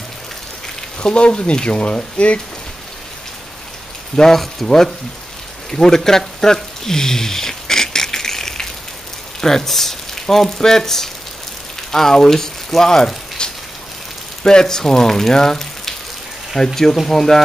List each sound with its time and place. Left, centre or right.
0.9 s speech: left
4.2 s speech: centre
5.7 s a sound: centre
9.4 s speech: centre